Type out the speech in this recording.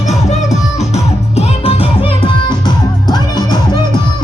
কে বলেছে?